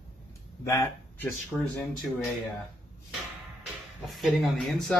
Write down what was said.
That just screws into a fitting on the inside.